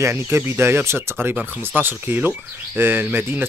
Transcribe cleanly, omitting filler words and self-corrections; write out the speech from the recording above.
يعني كبداية مشات تقريبا 15 كيلو لمدينة.